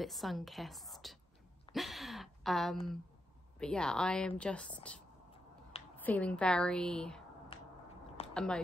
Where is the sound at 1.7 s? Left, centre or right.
Centre.